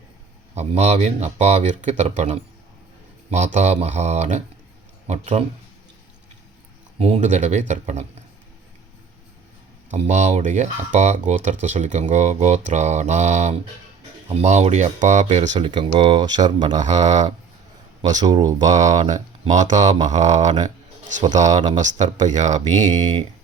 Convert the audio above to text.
அம்மாவின் அப்பாவிற்கு தர்ப்பணம். மாதாமகான மற்றும் 3 தடவை தர்ப்பணம். அம்மாவுடைய அப்பா கோத்திரத்தை சொல்லிக்கோங்கோ. கோத்ராணாம். அம்மாவுடைய அப்பா பேரை சொல்லிக்கோங்கோ. ஷர்மனஹ வசுரூபான் மாதாமகான் ஸ்வதா நமஸ்தர்ப்பயாமி.